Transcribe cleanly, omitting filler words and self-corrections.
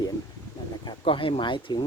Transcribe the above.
ยนนั่นนะครับ ก็ให้หมายถึง